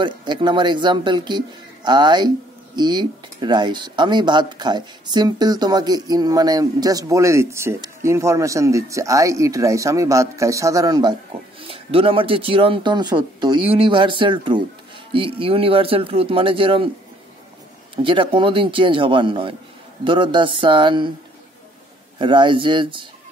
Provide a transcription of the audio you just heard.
এক নম্বর এক্সাম্পল কি? I eat rice, আমি ভাত খাই। সিম্পল, তোমাকে মানে জাস্ট বলে দিচ্ছে, ইনফরমেশন দিচ্ছে। I eat rice, আমি ভাত খাই, সাধারণ বাক্য। দু নম্বর হচ্ছে চিরন্তন সত্য, universal truth. Universal truth মানে যেরকম যেটা কোনোদিন চেঞ্জ হবার নয়। ধরো, the sun rises.